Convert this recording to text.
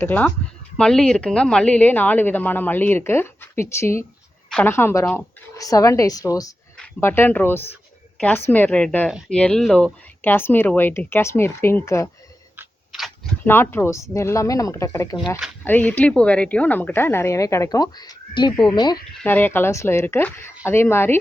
எடுத்துக்கலாம். மல்லி இருக்குங்க. மல்லியிலே 4 விதமான மல்லி இருக்குது. பிச்சி, கனகாம்பரம், 7 days rose, button rose, Kashmir red, yellow, Kashmir white, Kashmir pink, not rose, இது எல்லாமே நம்மக்கிட்ட கிடைக்குங்க. அதே இட்லி பூ வெரைட்டியும் நம்மக்கிட்ட நிறையவே கிடைக்கும். இட்லி பூவுமே நிறைய கலர்ஸில் இருக்குது. அதே மாதிரி.